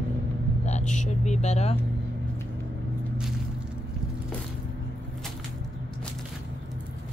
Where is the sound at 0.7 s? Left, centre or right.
Left.